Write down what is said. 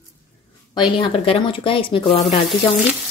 Oil यहाँ पर गर्म हो चुका है, इसमें कबाब डालती जाऊँगी।